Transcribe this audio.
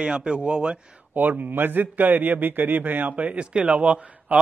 यहाँ पे हुआ हुआ है और मस्जिद का एरिया भी करीब है यहाँ पे। इसके अलावा आप।